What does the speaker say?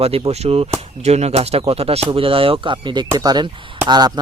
গবাদি পশুর জন্য গাছটা কতটা সুবিধাদায়ক আপনি দেখতে পারেন। আর আপনার।